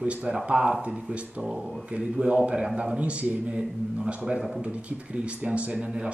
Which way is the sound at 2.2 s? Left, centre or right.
Right.